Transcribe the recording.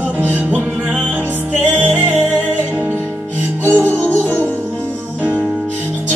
One night stand. Ooh.